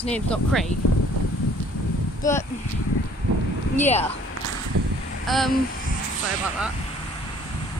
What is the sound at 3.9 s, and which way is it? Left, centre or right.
Speech, centre.